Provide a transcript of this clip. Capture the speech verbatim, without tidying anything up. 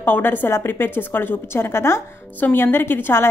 Powders ఎలా prepare చేసుకోవాలో చూపించాను కదా. సో మీ అందరికీ ఇది చాలా